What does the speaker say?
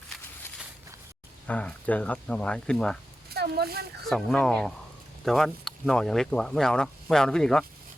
เจอครับหน่อไม้ขึ้นมา แต่มดมันขึ้น สองหน่อ แต่ว่าหน่อยังเล็กกว่าไม่เอาเนาะไม่เอานะพี่นิกเนาะ